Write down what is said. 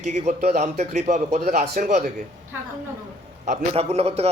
কী কী করতে হবে? ধাম থেকে কৃপা হবে। কোথা থেকে আসছেন? কোথা থেকে? ঠাকুরনগর। আপনিও ঠাকুরনগর থেকে।